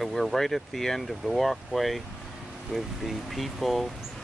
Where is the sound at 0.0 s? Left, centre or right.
Centre.